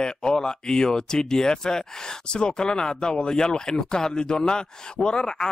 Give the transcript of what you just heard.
OLA iyo TDF. Sidoo kalena, daawadayaal, waxaynu ka hadli doonaa warar.